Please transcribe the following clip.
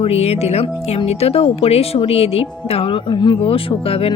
সরিয়ে দিলাম। এমনিতে তো উপরেই সরিয়ে দিই, তাহলে শুকাবে।